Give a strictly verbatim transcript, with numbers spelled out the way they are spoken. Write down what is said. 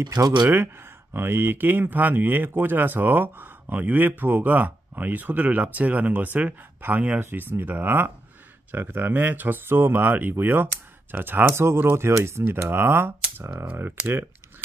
벽을 어, 이 게임판 위에 꽂아서 어, 유에프오가 이 소들을 납치해가는 것을 방해할 수 있습니다. 자, 그 다음에 젖소말이고요. 자, 자석으로 되어 있습니다. 자, 이렇게.